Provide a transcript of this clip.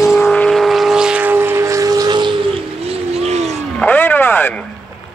Clean run.